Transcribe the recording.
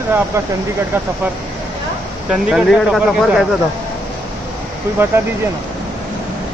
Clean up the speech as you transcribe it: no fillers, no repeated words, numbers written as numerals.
आपका चंडीगढ़ का सफर, चंडीगढ़ का सफर कैसा था? कोई बता दीजिए ना।